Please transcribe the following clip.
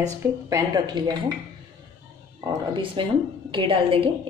Gas पे pan रख लिया है और अभी इसमें हम घी डाल देंगे।